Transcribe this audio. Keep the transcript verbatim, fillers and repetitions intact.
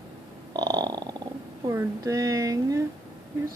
Oh, poor thing. You're